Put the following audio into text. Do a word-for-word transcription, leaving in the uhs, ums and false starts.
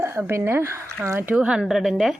പിന്നെ ടു ഹൺഡ്രഡിന്റെ.